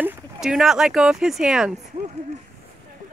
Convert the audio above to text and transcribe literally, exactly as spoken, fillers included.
Do not let go of his hands.